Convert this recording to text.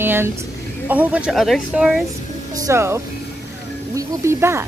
And a whole bunch of other stores. So we will be back.